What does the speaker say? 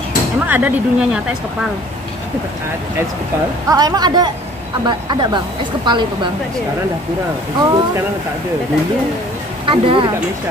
Emang ada di dunia nyata es kepal? Es kepal? Oh, emang ada Bang, es kepal itu, Bang? Sekarang dah kurang. Es sekarang tak ada. Dulu ada. Dekat Malaysia.